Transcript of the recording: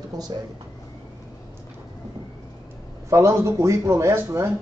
Consegue. Falamos do currículo honesto, né?